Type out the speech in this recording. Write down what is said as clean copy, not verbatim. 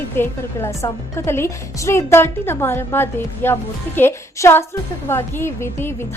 ದೇವರುಗಳ ಸಮ್ಮುಖದಲ್ಲಿ ಶ್ರೀ ದಂಡಿನ ಮಾರಮ್ಮ ದೇವಿಯ ಮೂರ್ತಿಗೆ ಶಾಸ್ತ್ರೋಕ್ತವಾಗಿ ವಿಧಿ.